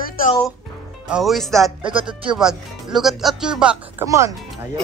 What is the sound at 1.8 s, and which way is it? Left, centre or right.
Speech, centre.